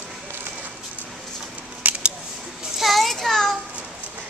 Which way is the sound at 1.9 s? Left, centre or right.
Right.